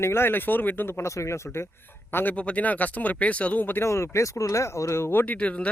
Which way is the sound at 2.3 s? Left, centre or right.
Centre.